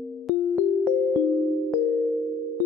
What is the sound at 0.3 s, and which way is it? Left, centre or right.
Keyboard, centre.